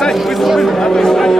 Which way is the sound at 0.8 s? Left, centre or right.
Centre.